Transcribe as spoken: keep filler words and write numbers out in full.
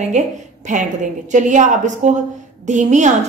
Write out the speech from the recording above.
करेंगे, फेंक देंगे। चलिए अब इसको धीमी आंच।